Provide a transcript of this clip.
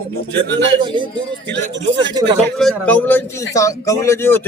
कौलांची कौलं जे होते.